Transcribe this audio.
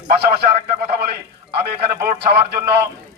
পাশাপাশি আরেকটা কথা বলি, আমি এখানে ভোট চাওয়ার জন্য।